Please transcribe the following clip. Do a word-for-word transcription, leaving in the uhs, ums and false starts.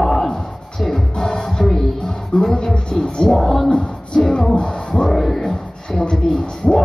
One, two, three. Move your feet. One, two, three. Feel the beat.